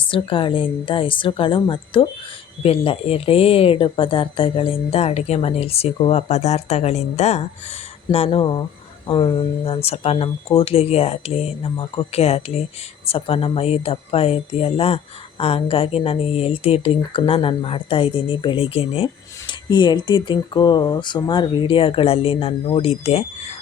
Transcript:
ಹೆಸ್ರುಕಾಳು ಮತ್ತು ಬೆಲ್ಲ ಎರಡೇ ಎರಡು ಪದಾರ್ಥಗಳಿಂದ, ಅಡುಗೆ ಮನೇಲಿ ಸಿಗುವ ಪದಾರ್ಥಗಳಿಂದ ನಾನು ಒಂದು ಸ್ವಲ್ಪ ನಮ್ಮ ಕೂದಲಿಗೆ ಆಗಲಿ, ನಮ್ಮ ಮುಖಕ್ಕೆ ಆಗಲಿ, ಸ್ವಲ್ಪ ನಮ್ಮ ಮೈ ದಪ್ಪ ಇದೆಯಲ್ಲ, ಹಂಗಾಗಿ ನಾನು ಈ ಎಲ್ತಿ ಡ್ರಿಂಕನ್ನ ನಾನು ಮಾಡ್ತಾಯಿದ್ದೀನಿ ಬೆಳಗ್ಗೆನೇ. ಈ ಎಲ್ತಿ ಡ್ರಿಂಕು ಸುಮಾರು ವೀಡಿಯೋಗಳಲ್ಲಿ ನಾನು ನೋಡಿದ್ದೆ.